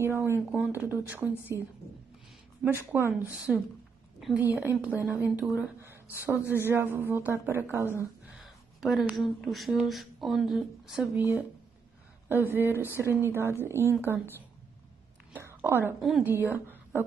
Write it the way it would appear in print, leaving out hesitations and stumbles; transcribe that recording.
Ir ao encontro do desconhecido. Mas quando se via em plena aventura, só desejava voltar para casa, para junto dos seus, onde sabia haver serenidade e encanto. Ora, um dia,